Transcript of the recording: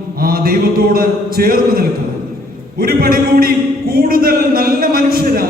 ആ ദൈവത്തോട് ചേർന്ന് നിൽക്കാൻ, ഒരു പടി കൂടി കൂടുതൽ നല്ല മനുഷ്യരായി.